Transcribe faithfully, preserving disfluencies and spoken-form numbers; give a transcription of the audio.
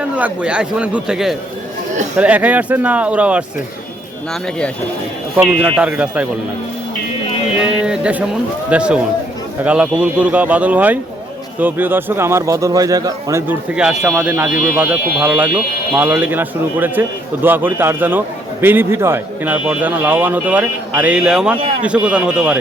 লাগবে, আইসি অনেক দূর থেকে। তাহলে একাই আসছেন না ওরাও আসছে? না, আমি একাই আসি। কমন কেনার টার্গেট আসতে তাই বলেন না। দেড়শো মন। দেড়শো মন। যাক, আল্লাহ কবুল করুক বাদল ভাই। তো প্রিয় দর্শক, আমার বাদল ভাই যাক অনেক দূর থেকে আসছে আমাদের নাজিরপুর বাজার, খুব ভালো লাগলো। মাল অলরেডি কেনা শুরু করেছে, তো দোয়া করি তার যেন বেনিফিট হয়, কেনার পর যেন লাভবান হতে পারে, আর এই লাভবান কৃষকও যেন হতে পারে।